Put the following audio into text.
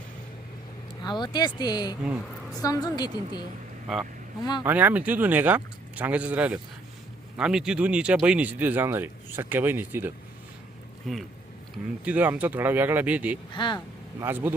अहो, तेच ते समजून घेतील ते. हा. मग. आणि आम्ही तिथून आहे का, सांगायचंच राहिलं, आम्ही तिथून हिच्या बहिणीची तिथं जाणार आहे, सख्या बहिणीच तिथं. तिथं आमचा थोडा वेगळा भेद आहे. आज बुधवार.